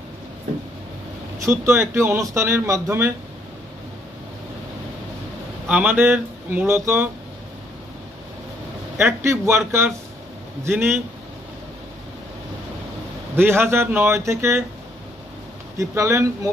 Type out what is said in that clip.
ছোট্ট একটি অনুষ্ঠানের মাধ্যমে আমাদের মূলত অ্যাক্টিভ ওয়ার্কার্স, যিনি 2009 থেকে Tipraland